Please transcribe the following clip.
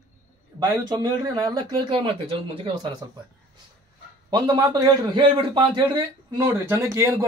ಬಾಯಿ ಚೊಮ್ಮೆ ಹೇಳ್ರಿ, ನಾ ಎಲ್ಲ ಕ್ಲಿಯರ್ ಕ್ಲಿಯರ್ ಮಾಡ್ತೇವೆ. ಜನದ ಮುಂಚೆ ಹೊಸ ಸ್ವಲ್ಪ ಒಂದು ಮಾತ್ರ ಹೇಳ್ರಿ, ಹೇಳ್ಬಿಡ್ರಿಪ್ಪ ಅಂತ ಹೇಳ್ರಿ. ನೋಡ್ರಿ ಜನಕ್ಕೆ ಏನು.